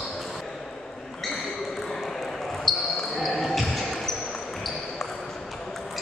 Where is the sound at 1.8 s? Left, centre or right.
Centre.